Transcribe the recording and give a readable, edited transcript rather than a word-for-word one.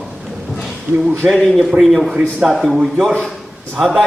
Неужели, не приняв Христа, ты уйдешь? Згадай.